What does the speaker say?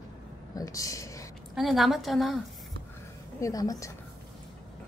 알지? 아니, 남았잖아. 이게 남았잖아.